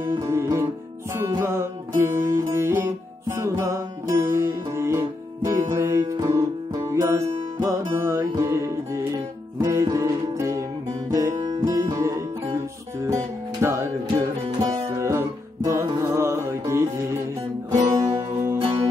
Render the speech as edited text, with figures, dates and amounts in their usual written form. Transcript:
Gelin, suna gelin, suna gelin, bir mektup yaz bana gelin. Ne dedim de niye küstün, dargın mısın bana gelin?